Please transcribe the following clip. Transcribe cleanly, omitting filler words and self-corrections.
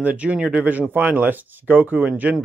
The junior division finalists, Goku and Jinbe,